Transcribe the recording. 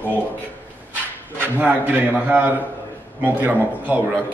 Och de här grejerna här monterar man på powerrack.